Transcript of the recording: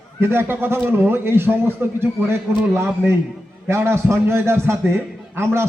কিন্তু একটা কথা বলবো, এই সমস্ত কিছু করে কোনো লাভ নেই, কেননা সঞ্জয়দার সাথে আমরা।